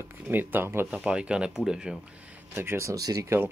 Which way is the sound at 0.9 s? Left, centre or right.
Centre.